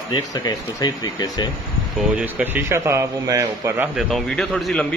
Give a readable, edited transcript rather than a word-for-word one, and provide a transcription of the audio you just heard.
देख सकें इसको सही तरीके से। तो जो इसका शीशा था वो मैं ऊपर रख देता हूँ। वीडियो थोड़ी सी लंबी।